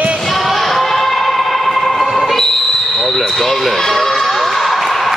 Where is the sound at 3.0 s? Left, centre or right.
Centre.